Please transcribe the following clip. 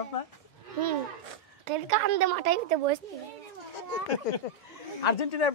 আপনার? খালি কান্দে মাথায় দিতে বসছি। আর্জেন্টিনার।